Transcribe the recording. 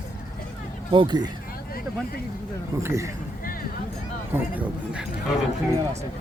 Okay. Okay. Okay, okay.